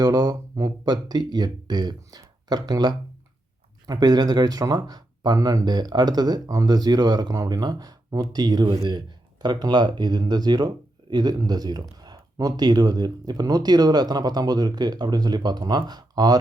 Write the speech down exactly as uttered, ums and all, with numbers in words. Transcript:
எவ்வளோ? முப்பத்தி எட்டு. கரெக்டுங்களா? இப்போ இதுலேருந்து கழிச்சிட்டோம்னா பன்னெண்டு. அடுத்தது அந்த ஜீரோ இறக்கணும் அப்படின்னா நூற்றி இருபது. கரெக்டுங்களா? இது இந்த ஜீரோ, இது இந்த ஜீரோ, நூற்றி இருபது. இப்போ நூற்றி இருபதுல எத்தனை பத்தொம்போது இருக்குது அப்படின்னு சொல்லி பார்த்தோம்னா ஆறு.